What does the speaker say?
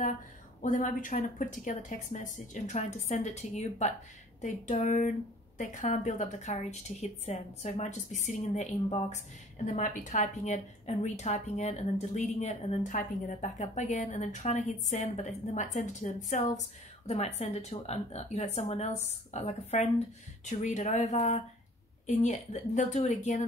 Or they might be trying to put together a text message and trying to send it to you, but they can't build up the courage to hit send. So it might just be sitting in their inbox, and they might be typing it and retyping it and then deleting it and then typing it back up again and then trying to hit send, but they might send it to themselves, or they might send it to someone else, like a friend, to read it over. And yet they'll do it again.